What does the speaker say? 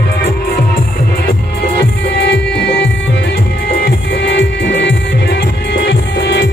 (no speech)